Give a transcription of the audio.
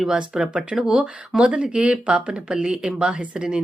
ಶ್ರೀನಿವಾಸಪುರ ಪಟ್ಟಣವು ಮೊದಲಿಗೆ ಪಾಪನಪಲ್ಲಿ ಎಂಬ ಹೆಸರಿನಿಂದ.